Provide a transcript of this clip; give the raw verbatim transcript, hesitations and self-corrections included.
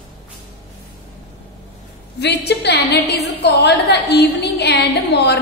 Which planet is called the evening and morning?